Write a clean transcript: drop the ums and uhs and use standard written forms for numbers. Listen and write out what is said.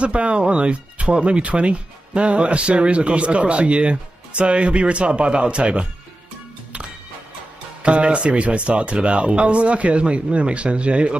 About, I don't know, 12, maybe 20. No, a series across a year. So he'll be retired by about October. Because next series won't start till about August. Oh, okay, that makes sense, yeah.